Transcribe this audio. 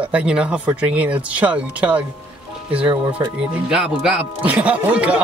Like, you know how for drinking it's chug, chug. Is there a word for eating? Gobble, gobble. Gobble, gobble.